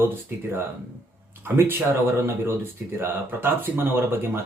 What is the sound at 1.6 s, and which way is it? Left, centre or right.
Speech, right.